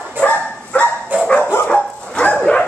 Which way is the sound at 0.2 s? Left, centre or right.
Left.